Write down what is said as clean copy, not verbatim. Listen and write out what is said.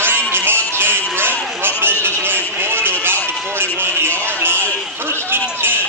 Demonte Wren rumbles his way forward to about the 41-yard line. 1st and 10.